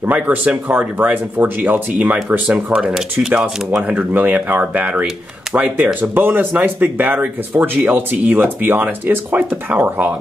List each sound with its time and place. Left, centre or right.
0.1 s speech: right
2.4 s speech: centre
3.8 s speech: right